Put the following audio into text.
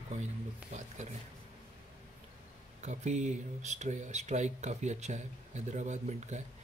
Coin हम लोग बात कर रहे हैं। काफ़ी स्ट्राइक काफ़ी अच्छा है, हैदराबाद मिंट का है।